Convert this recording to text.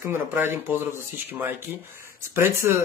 Искам да направя един поздрав за всички майки. Спрете се.